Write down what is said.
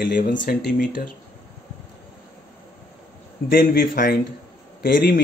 11 centimeter. Then we find perimeter.